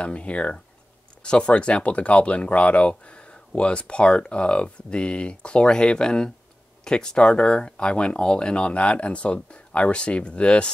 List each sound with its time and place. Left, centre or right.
0.0 s speech: left